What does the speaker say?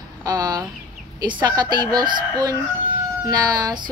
1 ka tablespoon na.